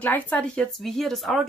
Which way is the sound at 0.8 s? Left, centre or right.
Centre.